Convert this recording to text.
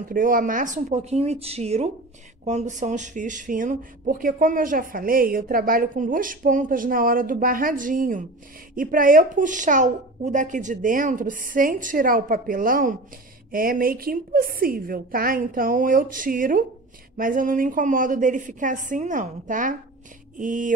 Eu amasso um pouquinho e tiro quando são os fios finos, porque como eu já falei, eu trabalho com duas pontas na hora do barradinho. E para eu puxar o daqui de dentro, sem tirar o papelão, é meio que impossível, tá? Então, eu tiro, mas eu não me incomodo dele ficar assim não, tá? E